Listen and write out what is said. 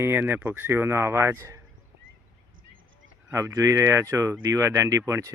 અને પક્ષીઓનો અવાજ આપ જોઈ રહ્યા છો. દીવાદાંડી પણ છે.